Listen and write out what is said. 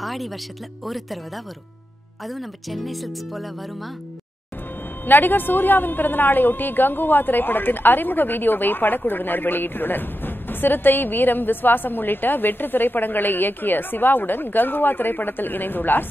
ஆடி வருஷத்துல ஒரு தடவை தான் வரும். அதுவும் நம்ம சென்னை சில்க்ஸ் போல வருமா? நடிகர் சூர்யாவின் பிறந்தநாளையொட்டி கங்குவா திரைப்படத்தின் அறிமுக வீடியோவை படக்குழுவினர் வெளியிட்டுள்ளனர். சிறுத்தை, வீரம், விஸ்வாசம் உள்ளிட்ட வெற்றி திரைப்படங்களை இயக்கிய சிவாவுடன் கங்குவா திரைப்படத்தில் இணைந்துள்ளார்.